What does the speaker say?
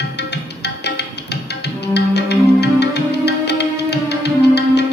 (no speech)